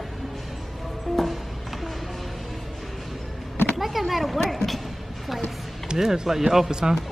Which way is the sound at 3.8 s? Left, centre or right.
Centre.